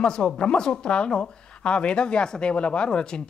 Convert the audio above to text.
బ్రహ్మసూత్రాలను ఆ వేదవ్యాసదేవుల వారు రచించారు.